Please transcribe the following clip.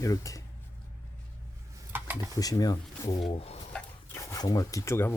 이렇게. 근데 보시면 오, 정말 뒤쪽에 한번.